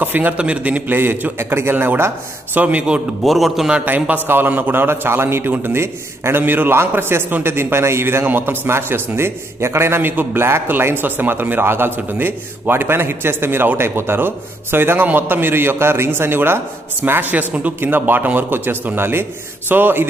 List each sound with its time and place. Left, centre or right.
0.0 s a man's voice: right
2.6 s a man's voice: centre
3.3 s a man's voice: centre
3.7 s a man's voice: right